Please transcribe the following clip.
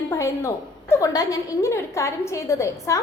ഭയന്നു. അതുകൊണ്ടാണ് ഞാൻ ഇങ്ങനെ ഒരു കാര്യം ചെയ്തത്. സാം.